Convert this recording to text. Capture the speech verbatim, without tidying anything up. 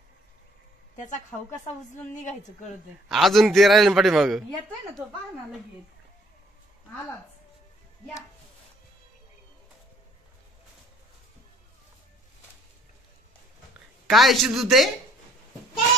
त्याचा खाऊ कसा उचलून निघायचं कळत. अजून ते राहिले पाठीमाग. येतोय ना तो, पाहा ना लगेच आलाच या. काय शिजू ते?